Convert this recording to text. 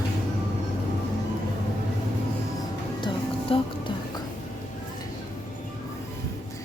Так.